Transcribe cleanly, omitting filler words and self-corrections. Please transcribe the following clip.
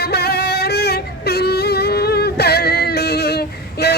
മാറി പിന്തള്ളി.